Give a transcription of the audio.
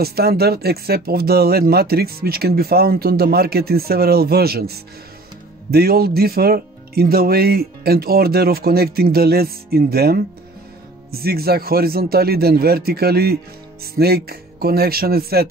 Standard except of the LED matrix, which can be found on the market in several versions. They all differ in the way and order of connecting the LEDs in them, zigzag horizontally, then vertically, snake connection, etc.